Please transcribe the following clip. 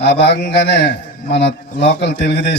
ఆ భాగంగానే మన లోకల్ తెలుగుదేశం.